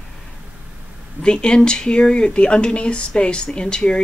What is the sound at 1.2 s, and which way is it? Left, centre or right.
Speech, centre.